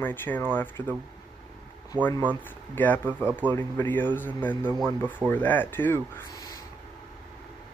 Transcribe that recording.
My channel after the 1 month gap of uploading videos, and then the one before that too.